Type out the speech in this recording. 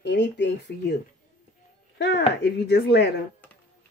Anything for you. Huh, if you just let him.